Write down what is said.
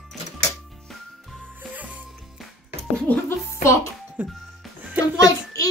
What the fuck? It's like